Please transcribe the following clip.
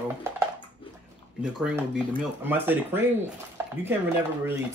The cream would be the milk. I might say the cream, you can't never really.